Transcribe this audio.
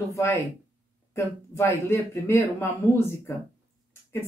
Vai ler primeiro uma música. Quer